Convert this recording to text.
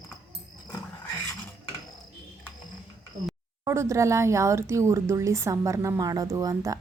ನೋಡಿದ್ರಲ್ಲ ಯಾವ ರೀತಿ ಹುರ್ದುಳ್ಳಿ ಸಾಂಬಾರನ್ನ ಮಾಡೋದು ಅಂತ.